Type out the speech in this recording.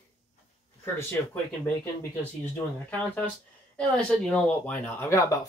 Courtesy of Quakin Bacon, because he's doing a contest. And I said, you know what, why not? I've got about